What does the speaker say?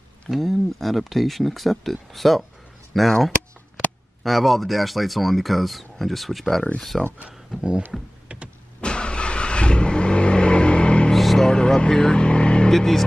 And adaptation accepted. So now I have all the dash lights on because I just switched batteries. So we'll start her up here, get these